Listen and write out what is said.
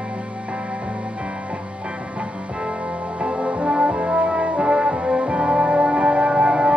(no speech)